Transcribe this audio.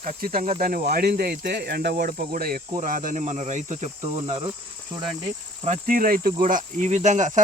ఖచ్చితంగా దాన్ని వాడింది అయితే ఎండ ఒడప కూడా ఎక్కువ రాదని మన రైతు చెప్తూ ఉన్నారు. చూడండి, ప్రతి రైతు కూడా ఈ విధంగా. సార్.